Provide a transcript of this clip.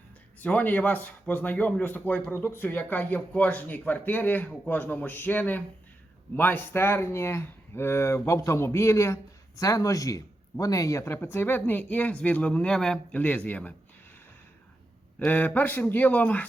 Сьогодні я вас познайомлю з такою продукцією, яка є в кожній квартирі, у кожного мужчини, в майстерні, в автомобілі. Це ножі. Вони є трапецієвидні і з відливними лезвіями. Першим ділом.